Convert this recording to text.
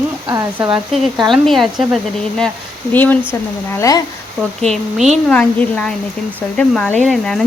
So ஒர்க்குக்கு கிளம்பியாச்சு. இப்போ திடீர்னு லீவுன்னு சொன்னதுனால ஓகே மீன் வாங்கிடலாம் இன்றைக்கின்னு சொல்லிட்டு மழையில் நனைஞ்சு.